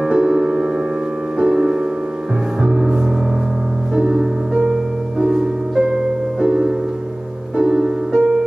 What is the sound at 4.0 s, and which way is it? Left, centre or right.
Music, centre.